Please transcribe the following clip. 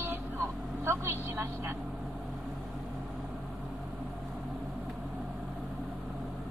を即位しました。